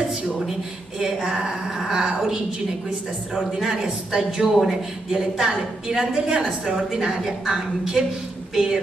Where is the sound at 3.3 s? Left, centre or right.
Centre.